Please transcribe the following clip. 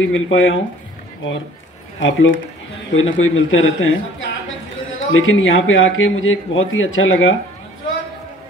मिल पाया हूँ और आप लोग कोई ना कोई मिलते रहते हैं, लेकिन यहाँ पे आके मुझे एक बहुत ही अच्छा लगा।